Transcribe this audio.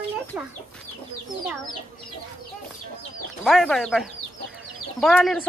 भयो भयो भयो, बडाले।